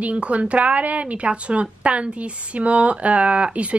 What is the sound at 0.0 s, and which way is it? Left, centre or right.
A woman's voice, right.